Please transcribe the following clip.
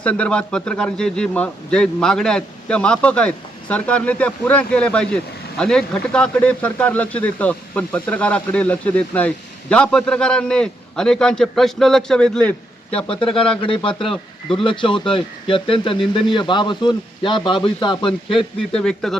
संदर्भात पत्रकारांचे जे मागण्या आहेत त्या माफक आहेत, सरकारने त्या पुऱ्या केल्या पाहिजेत. अनेक घटकाकडे सरकार लक्ष देतं पण पत्रकाराकडे लक्ष देत नाही. ज्या पत्रकारांनी अनेकांचे प्रश्न लक्ष वेधलेत त्या पत्रकारांकडे मात्र दुर्लक्ष होतं आहे. ही अत्यंत निंदनीय बाब असून या बाबीचा आपण खेद इथे व्यक्त करतो.